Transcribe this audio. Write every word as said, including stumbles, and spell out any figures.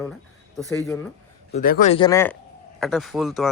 না, তো সেই জন্য। তো দেখো এখানে একটা ফুল তোমার।